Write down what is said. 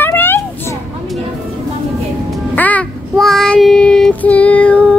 Orange? Yeah, how many apples did Mommy get? 1, 2.